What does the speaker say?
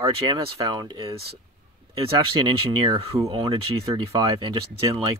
RJM has found is it's actually an engineer who owned a G35 and just didn't like